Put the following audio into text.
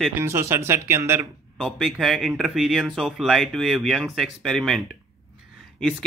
367 के अंदर टॉपिक है interference of light wave Young's experiment. इसके।